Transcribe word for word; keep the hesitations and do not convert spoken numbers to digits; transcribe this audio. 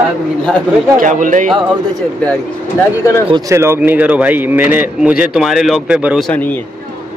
क्या बोल रहे हैं? खुद से लॉक नहीं करो भाई, मैंने मुझे तुम्हारे लॉक पे भरोसा नहीं है।